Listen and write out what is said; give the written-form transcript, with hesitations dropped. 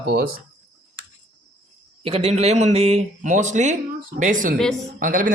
Suppose ఇక్కడ దీంట్లో ఏముంది? మోస్ట్లీ బేస్ ఉంది. మనం కలిపింది.